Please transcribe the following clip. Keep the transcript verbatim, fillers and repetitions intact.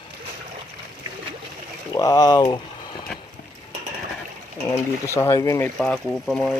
Wow. Nandito sa highway may pako pa mga.